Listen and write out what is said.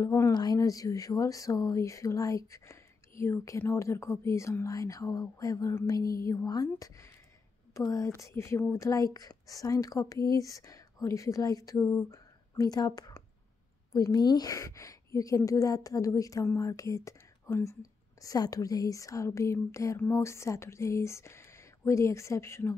Online as usual, so if you like, you can order copies online however many you want. But if you would like signed copies, or if you'd like to meet up with me, you can do that at Wigtown Market on Saturdays. I'll be there most Saturdays, with the exception of